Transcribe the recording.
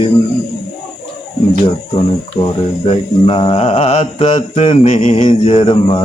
যতন করে দেখ না তাতে নিজের।